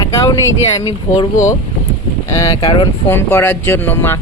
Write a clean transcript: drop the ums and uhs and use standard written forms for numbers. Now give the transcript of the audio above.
টাকাও নেই যে আমি ভরবো, কারণ ফোন করার জন্য। মা।